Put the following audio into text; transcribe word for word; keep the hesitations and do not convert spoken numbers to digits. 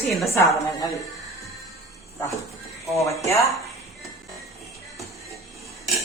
ചെയ്യേണ്ട സാധനങ്ങൾ ദാ, കോവയ്ക്ക.